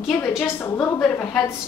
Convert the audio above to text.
Give it just a little bit of a head